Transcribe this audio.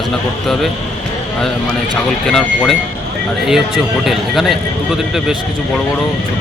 খাজনা করতে হবে, মানে ছাগল কেনার পরে। আর এই হচ্ছে হোটেল। এখানে দুটো তিনটে বেশ কিছু বড় বড় ছোট।